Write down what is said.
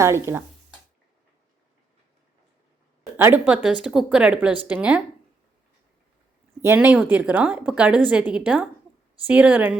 தாளிக்கலாம். அடுப்பு பற்ற வச்சுட்டு குக்கர் அடுப்பில் வச்சுட்டுங்க. எண்ணெய் ஊற்றிருக்கிறோம். இப்போ கடுகு சேர்த்திக்கிட்டோம். சீரகம் 2.